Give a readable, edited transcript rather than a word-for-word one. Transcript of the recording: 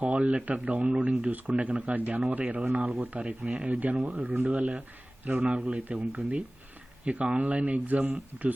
Call letter downloading చూసుకుంటే కనుక జనవరి 24వ తారీఖున జనవరి 2024లో అయితే ఉంటుంది. ఇక ఆన్లైన్ ఎగ్జామ్.